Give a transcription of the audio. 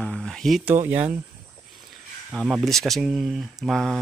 Hito, yan. Mabilis kasing